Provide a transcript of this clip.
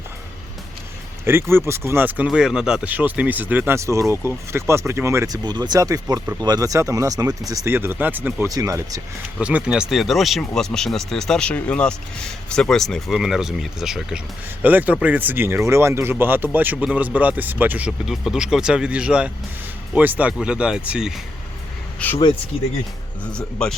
Рік випуску в нас конвейерна дата 6 місяць 19 року. В техпаспорті в Америці був 20-й, в порт припливає 20-м, у нас на митниці стає 19-м по цій наліпці. Розмитнення стає дорожчим, у вас машина стає старшою і у нас. Все пояснив, ви мене розумієте, за що я кажу. Електропривід сидінь. Регулювань дуже багато бачу, будемо розбиратись. Бачу, що подушка оця від'їжджає. Ось так виглядає цей шведський такий, бачите.